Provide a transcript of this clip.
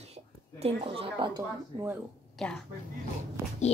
Tengo zapatos nuevos ya.